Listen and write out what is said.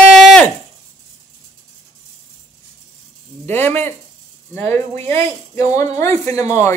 Damn it. No, we ain't going roofing tomorrow.